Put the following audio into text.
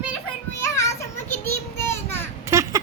মেরে ফেলবো, এই হাঁস আমাকে ডিম দেয় না।